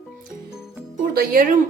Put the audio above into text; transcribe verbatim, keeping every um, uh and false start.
Burada yarım